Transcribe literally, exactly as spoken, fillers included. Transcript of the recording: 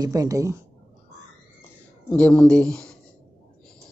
అయిపోయింటాయి. ఇంకేముంది?